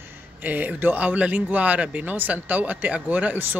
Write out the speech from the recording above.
Eu dou aula língua árabe. Nossa, então até agora eu sou